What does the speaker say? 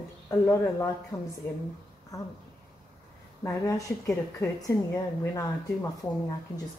A lot of light comes in. Maybe I should get a curtain here, and when I do my filming, I can just